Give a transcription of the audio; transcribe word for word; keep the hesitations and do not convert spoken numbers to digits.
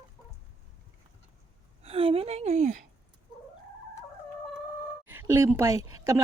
หายไปได้ไงอ่ะ ลืมไปกำลัง